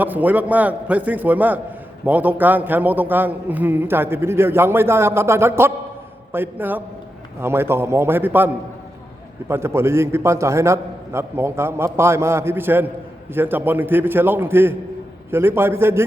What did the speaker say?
ครับสวยมากๆ pressing สวยมาก มองตรงกลางแขนมองตรงกลางอื้อหือจ่ายติดไปนิดเดียวยังไม่ได้ครับนัดได้นัดกด ติดนะครับเอาไม้ต่อมองไปให้พี่ปั้น พี่ปั้นจะเปิดหรือยิงพี่ปั้นจ่ายให้นัดนัดมองกลางมาป้ายมาพี่เชนพี่เชนจับบอลหนึ่งทีพี่เชนล็อกหนึ่งทีเชนลิกไปพี่เชนยิง